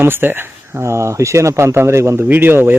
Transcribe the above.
ನಮಸ್ತೆ. ವಿಷಯ ಏನಪ್ಪ ಅಂತಂದರೆ, ಈಗ ಒಂದು ವಿಡಿಯೋ.